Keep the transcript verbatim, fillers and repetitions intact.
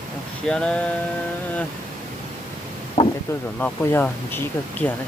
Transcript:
Xe nó cái tôi rồi nó có giờ chỉ cái kia này.